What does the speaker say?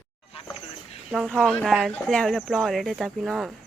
น้องทองกันแล้วเรียบร้อยเลยเด้อจ้าพี่น้อง.